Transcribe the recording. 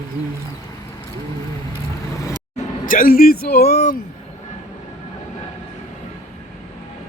जल्दी Soham.